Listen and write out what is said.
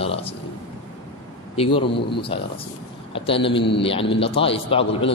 رأسه، يقول الموس على رأسه. حتى أن من لطائف بعض العلماء.